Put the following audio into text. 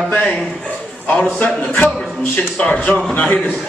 Thing. All of a sudden, the covers and shit start jumping. I hear this.